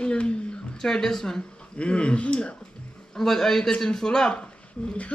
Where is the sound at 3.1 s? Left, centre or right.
Centre.